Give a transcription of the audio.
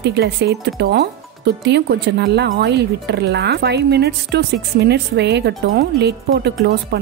சேர்த்துட்டோம். சுற்றியும் கொஞ்சம் நல்லா ஆயில் விட்டுறலாம். 5 minutes to 6 minutes வேகட்டும். லிட் போட்டு க்ளோஸ்.